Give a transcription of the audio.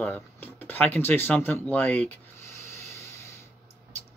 I can say something like,